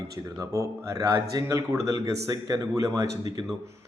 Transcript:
ചെയ്തിരുന്നു. അപ്പോൾ രാജ്യങ്ങൾ കൂടുതൽ ഗസയ്ക്ക് അനുകൂലമായി ചിന്തിക്കുന്നു.